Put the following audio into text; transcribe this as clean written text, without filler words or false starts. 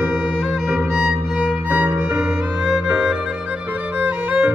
(no speech)